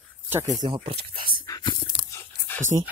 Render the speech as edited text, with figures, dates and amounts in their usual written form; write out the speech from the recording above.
Чакай, взема пръчката аз. Пусни.